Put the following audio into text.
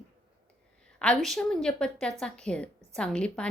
आयुष्य म्हणजे पत्त्याचा खेळ. चांगली पाने.